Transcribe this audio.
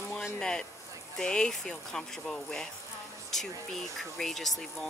Someone that they feel comfortable with to be courageously vulnerable.